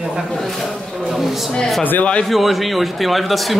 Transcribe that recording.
Fazer live hoje, hein? Hoje tem live da